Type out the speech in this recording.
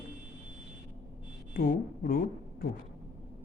2 root 2।